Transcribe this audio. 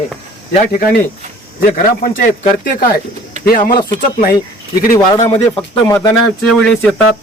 या ठिकाणी जे ग्रामपंचायत करते काय हे आम्हाला सुचत नाही. इकडे वार्डामध्ये फक्त मतदानाच्या वेळेस येतात.